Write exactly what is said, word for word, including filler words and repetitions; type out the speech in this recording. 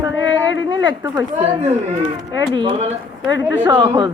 এডি নিলে একটু কইছে, এডি এডি তো সহজ।